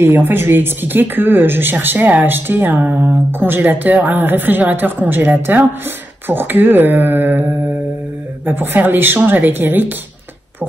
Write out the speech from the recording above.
Et en fait, je lui ai expliqué que je cherchais à acheter un congélateur, un réfrigérateur congélateur pour faire l'échange avec Eric, pour